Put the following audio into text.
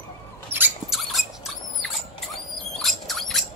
(no speech)